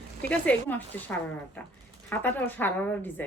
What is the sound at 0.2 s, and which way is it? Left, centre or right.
A woman's voice, centre.